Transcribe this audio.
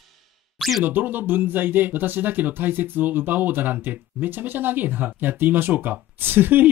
つゆの泥の分際で私だけの大切を奪おうだなんて、めちゃめちゃ長えな。やってみましょうか。つ